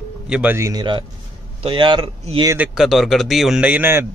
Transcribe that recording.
ये बज ही नहीं रहा है। तो यार ये दिक्कत और कर दी हुंडई ने।